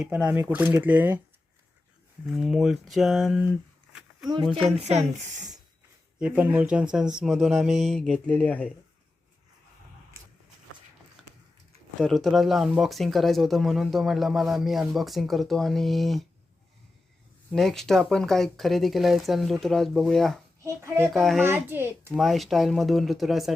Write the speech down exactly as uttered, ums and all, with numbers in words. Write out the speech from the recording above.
ही पण आम्ही कुठून घेतली आहे? मुलचंद मुलचंद सन्स. हे पण मुलचंद सन्समधून आम्ही घेतलेली आहे. तर ऋतुराजला अनबॉक्सिंग करायचं होतं, म्हणून तो म्हटला मला मी अनबॉक्सिंग करतो. आणि नेक्स्ट आपण काय खरेदी केलं आहे, चल ऋतुराज बघूया. हे खडे हे काय आहे? माझे. माय स्टाईलमधून ऋतुराजसाठी.